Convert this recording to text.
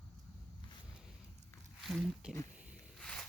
มันมากิน